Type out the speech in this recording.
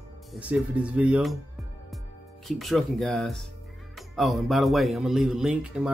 That's it for this video. Keep trucking, guys. Oh, and by the way, I'm gonna leave a link in my